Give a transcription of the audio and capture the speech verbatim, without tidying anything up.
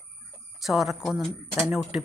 ചോറൊക്കെ ഒന്നും തന്നെ ഒട്ടി.